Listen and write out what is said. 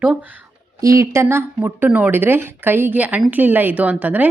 ಈ ಹಿಟ್ಟನ್ನು ಮುಟ್ಟು ನೋಡಿದರೆ ಕೈಗೆ ಅಂಟಲಿಲ್ಲ ಇದು ಅಂತಂದರೆ.